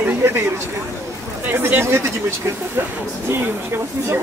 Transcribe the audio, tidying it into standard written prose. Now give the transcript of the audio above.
Это Ирочка. Это Димочка. Димочка, вас не.